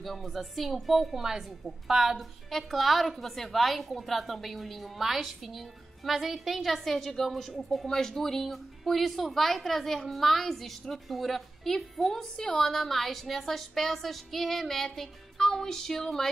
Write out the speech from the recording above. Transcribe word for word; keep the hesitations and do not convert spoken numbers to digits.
Digamos assim, um pouco mais encorpado. É claro que você vai encontrar também um linho mais fininho, mas ele tende a ser, digamos, um pouco mais durinho, por isso vai trazer mais estrutura e funciona mais nessas peças que remetem a um estilo mais